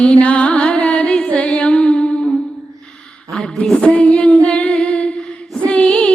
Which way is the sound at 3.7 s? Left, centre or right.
Left.